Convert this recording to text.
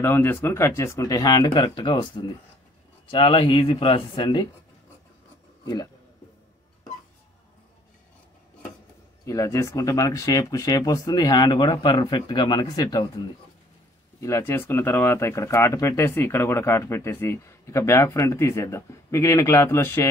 Down చేసుకుని cut చేసుకుంటే hand కరెక్ట్గా వస్తుంది. చాలా ఈజీ ప్రాసెస్ అండి. ఇలా ఇలా చేసుకుంటే మనకి షేప్కు షేప్ వస్తుంది, హ్యాండ్ కూడా పర్ఫెక్ట్గా మనకి సెట్ అవుతుంది. ఇలా చేసుకున్న తర్వాత ఇక్కడ కాటు పెట్టేసి, ఇక్కడ కూడా కాటు పెట్టేసి ఇక బ్యాక్ ఫ్రంట్ తీసేద్దాం. మిగిలిన క్లాత్లో.